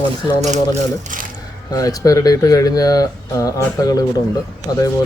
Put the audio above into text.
മനസ്സിലാവുന്നതെന്ന് പറഞ്ഞാൽ expiry date കഴിഞ്ഞ ആട്ടകൾ ഇവിടെ ഉണ്ട്. അതേപോലെ.